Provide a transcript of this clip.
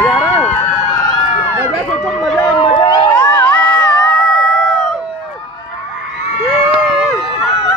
मजा सोचो, मजा मजा।